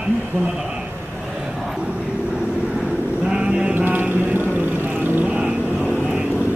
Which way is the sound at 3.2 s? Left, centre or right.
Right.